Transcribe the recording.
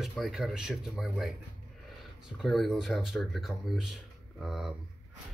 Just by kind of shifting my weight. So clearly those have started to come loose.